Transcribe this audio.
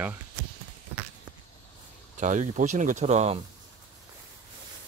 자, 여기 보시는 것처럼.